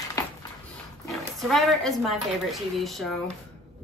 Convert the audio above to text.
Anyway, Survivor is my favorite TV show.